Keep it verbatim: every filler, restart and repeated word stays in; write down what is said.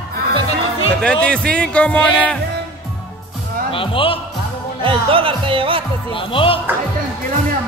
setenta y cinco, mona. Vamos. El dólar te llevaste, sí. Vamos. Ay, tranquila, mi amor.